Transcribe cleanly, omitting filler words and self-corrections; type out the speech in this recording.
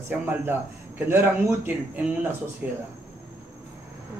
Hacían maldad, que no eran útiles en una sociedad.